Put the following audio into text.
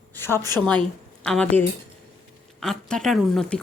সব সময় আমাদের আত্মাটার উন্নতি।